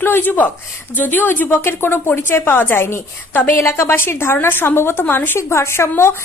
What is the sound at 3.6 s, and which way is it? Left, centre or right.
A woman's voice, left.